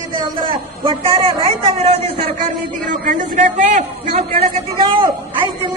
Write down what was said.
ಅಂದ್ರ ಒಟ್ಟಾರೆ ರೈತ ವಿರೋಧಿ ಸರ್ಕಾರ ನೀತಿಗೆ ನಾವು ಖಂಡಿಸಬೇಕು. ನಾವು ಕೇಳಕತ್ತಿದ್ದೇವು 5 ತಿಂಗಳ.